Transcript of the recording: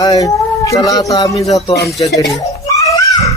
हाय, चला आता आम्ही जातो आमच्या घरी.